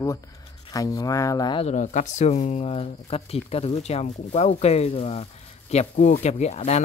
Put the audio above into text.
Luôn. Hành hoa lá rồi là cắt xương, cắt thịt các thứ cho em cũng quá ok rồi, là kẹp cua kẹp ghẹ đa.